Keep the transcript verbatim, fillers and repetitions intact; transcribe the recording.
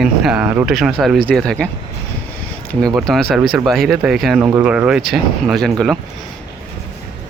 রোটেশনের service দিয়ে থাকে, কিন্তু বর্তমানে সার্ভিসের বাইরে, তাই এখানে নোঙর করা রয়েছে নৌযানগুলো।